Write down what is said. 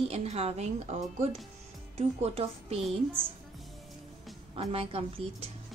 In having a good two coat of paints on my complete.